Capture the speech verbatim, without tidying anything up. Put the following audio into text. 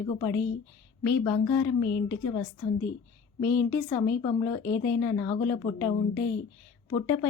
పడి మీ బంగారం మీ ఇంటికి వస్తుంది. మీ ఇంటి సమీపంలో ఏదైనా నాగుల పుట్ట ఉంటే పుట్టపై.